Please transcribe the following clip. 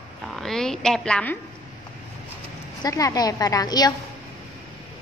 Đấy, đẹp lắm. Rất là đẹp và đáng yêu.